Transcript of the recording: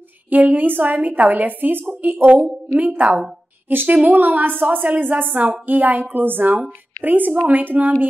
E ele nem só é mental, ele é físico e ou mental. Estimulam a socialização e a inclusão, principalmente no ambiente.